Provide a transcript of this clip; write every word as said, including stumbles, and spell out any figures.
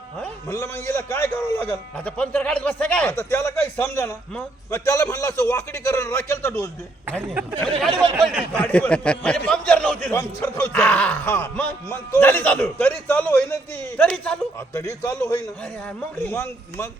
हा? म्हणलं मग हिला काय करावं लागल? आता पंक्चर काढत बसते काय? आता त्याला काही समजा ना. मग? मग त्याला म्हणलं असं वाकडी करण राखेलचा डोस दे. अरे, म्हणजे गाडी बंद पडली. गाडी बंद. म्हणजे पंक्चर नव्हती झाली. पंक्चर नव्हती. हा. मग? मग तो झाली चालू? तरी चालू होईना ती. तरी चालू? हा, तरी चालू होईना. अरे मग रे? मग मग.